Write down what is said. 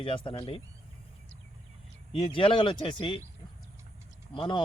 చేస్తానండి. ఈ జీలగలు వచ్చేసి మనం